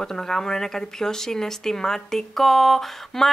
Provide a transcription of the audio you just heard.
Τον γάμο να είναι κάτι πιο συναισθηματικό.